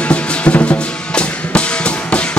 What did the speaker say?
(no speech)